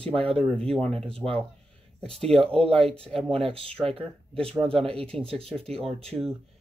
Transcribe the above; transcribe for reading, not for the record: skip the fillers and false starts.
See my other review on it as well. It's the Olight M1X Striker. This runs on an 18650 or two